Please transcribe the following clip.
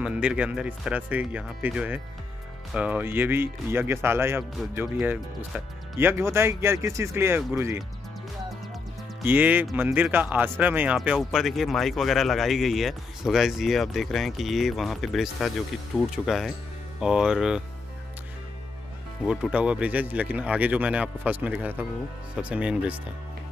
मंदिर के अंदर इस तरह से यहाँ पे जो है ये भी यज्ञशाला या जो भी है उसका यज्ञ होता है क्या, किस चीज़ के लिए है गुरुजी? ये मंदिर का आश्रम है। यहाँ पे ऊपर देखिए माइक वगैरह लगाई गई है। सो गाइज ये आप देख रहे हैं कि ये वहाँ पे ब्रिज था जो कि टूट चुका है और वो टूटा हुआ ब्रिज है, लेकिन आगे जो मैंने आपको फर्स्ट में दिखाया था वो सबसे मेन ब्रिज था।